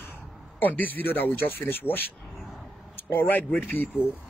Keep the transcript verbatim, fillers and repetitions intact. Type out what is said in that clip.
On this video that we just finished watching. All right, great people.